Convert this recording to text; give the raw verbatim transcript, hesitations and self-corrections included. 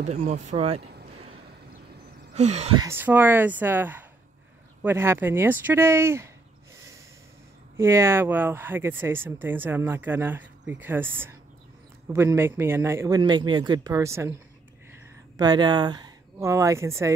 Bit more fraught. As far as uh, what happened yesterday, yeah, well, I could say some things that I'm not gonna, because it wouldn't make me a nice, it wouldn't make me a good person. But uh, all I can say